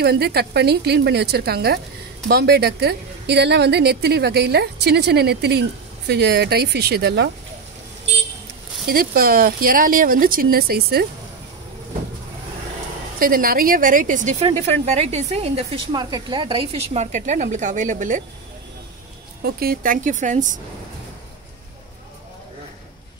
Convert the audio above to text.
வந்து கட் பண்ணி க்ளீன் பண்ணி வச்சுருக்காங்க. பாம்பே டக்கு. இதெல்லாம் வந்து நெத்திலி வகையில் சின்ன சின்ன நெத்திலி ட்ரை ஃபிஷ் இதெல்லாம். இது இப்போ இறாலே வந்து சின்ன சைஸு. ஸோ இது நிறைய varieties, different different varieties இந்த ஃபிஷ் மார்க்கெட்டில், ட்ரை ஃபிஷ் மார்க்கெட்டில் நம்மளுக்கு available. Okay, thank you friends.